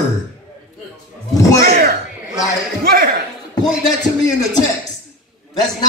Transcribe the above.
Where? Like, where? Point that to me in the text. That's not.